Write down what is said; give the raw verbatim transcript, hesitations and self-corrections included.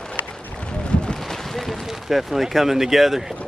Definitely coming together.